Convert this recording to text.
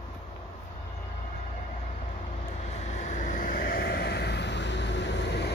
(no speech)